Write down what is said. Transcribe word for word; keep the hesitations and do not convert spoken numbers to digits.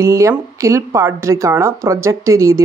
William കിൽപാട്രിക്കാണ് project രീതി.